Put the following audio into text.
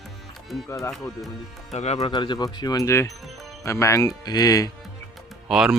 तुमका दाखवते. म्हणजे सगळ्या प्रकारचे पक्षी, म्हणजे हे हॉर्न.